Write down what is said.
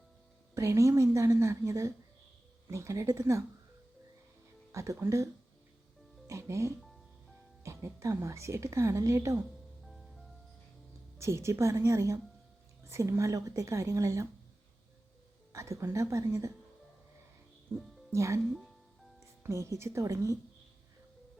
പ്രണയം എന്താണെന്ന് അറിഞ്ഞത് നിങ്ങളുടെ അടുത്തുനിന്നാ. അതുകൊണ്ട് എന്നെ തമാശയായിട്ട് കാണല്ലേ കേട്ടോ. ചേച്ചി പറഞ്ഞറിയാം സിനിമാ ലോകത്തെ കാര്യങ്ങളെല്ലാം. അതുകൊണ്ടാണ് പറഞ്ഞത്. ഞാൻ സ്നേഹിച്ച് തുടങ്ങി.